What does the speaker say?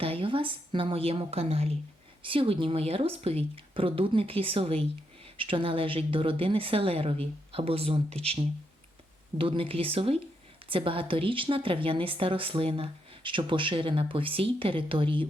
Вітаю вас на моєму каналі. Сьогодні моя розповідь про дудник лісовий, що належить до родини селерові або зонтичні. Дудник лісовий – це багаторічна трав'яниста рослина, що поширена по всій території.